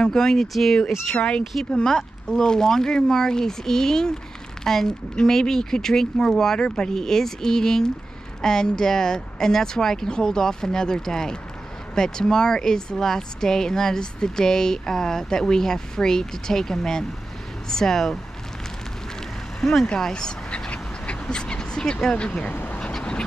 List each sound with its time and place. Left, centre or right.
0.0 s speech: centre
1.1 s speech: left
19.6 s speech: centre
20.0 s duck: centre
22.0 s speech: centre
22.5 s speech: left